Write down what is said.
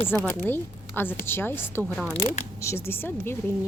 Заварний азерчай 100 грамів 62 гривні.